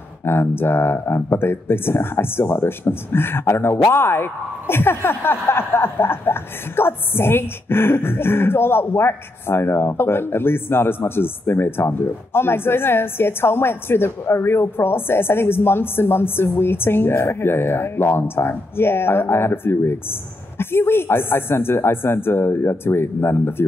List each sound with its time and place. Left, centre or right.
0.2 s speech: left